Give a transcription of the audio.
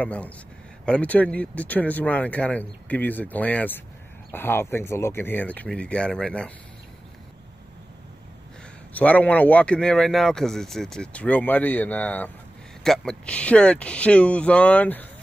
Watermelons. But let me turn this around and kind of give you a glance of how things are looking here in the community garden right now. So I don't want to walk in there right now because it's real muddy, and got my church shoes on.